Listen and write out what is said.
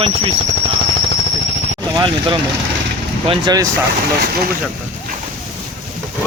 25 माल मित्रांनो, 45 60 प्लस बघू शकता.